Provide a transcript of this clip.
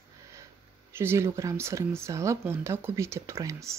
150 грамм сырымызды алып, оны да кубиктеп тураймыз.